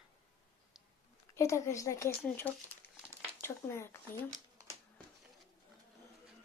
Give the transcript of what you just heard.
Evet arkadaşlar, kesin çok çok meraklıyım.